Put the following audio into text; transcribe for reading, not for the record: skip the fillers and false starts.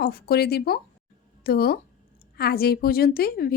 Of করে দিব। তো আজ এই পর্যন্তই।